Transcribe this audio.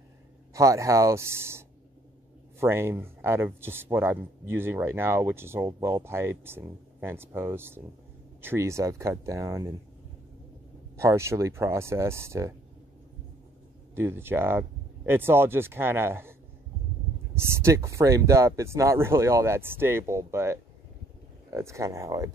hothouse frame out of just what I'm using right now, which is old well pipes and fence posts and trees I've cut down and partially processed to do the job. It's all just kind of stick framed up. It's not really all that stable, but that's kind of how I